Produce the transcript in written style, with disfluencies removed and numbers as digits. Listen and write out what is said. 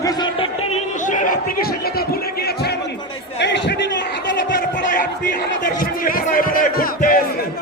Professor doctor Yunus সাহেব, আপনি কি সে কথা ভুলে গিয়েছেন? এই সেদিনও আদালতের পাড়ায় আপনি আমাদের সঙ্গে পাড়ায় পাড়ায় ঘুরতেন।